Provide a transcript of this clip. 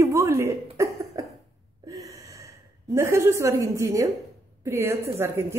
Боли. Нахожусь в Аргентине. Привет из Аргентины.